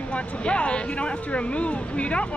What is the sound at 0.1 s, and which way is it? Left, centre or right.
Speech, left.